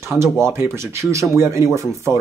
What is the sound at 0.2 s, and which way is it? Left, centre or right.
Speech, right.